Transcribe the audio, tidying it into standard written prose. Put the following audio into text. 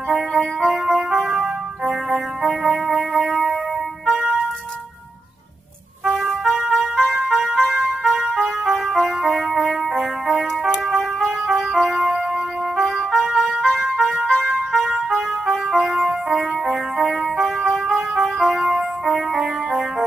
(no speech)